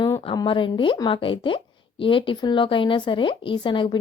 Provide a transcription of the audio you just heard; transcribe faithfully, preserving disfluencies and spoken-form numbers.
అమ్మరండి. మాకైతే ఏ టిఫిన్లోకైనా సరే ఈ శనగపిండి.